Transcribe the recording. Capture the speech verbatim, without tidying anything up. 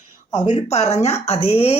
അവർ പറഞ്ഞ അതേ.